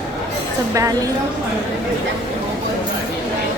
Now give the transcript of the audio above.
Sa Bali.